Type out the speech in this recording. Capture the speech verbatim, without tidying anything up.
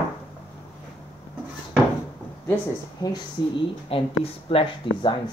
This is H C E anti-splash design.